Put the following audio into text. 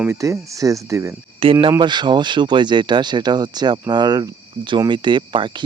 জমিতে সেচ দিবেন। 3 নম্বর সহজ উপায় যেটা, সেটা হচ্ছে আপনার জমিতে পাখি।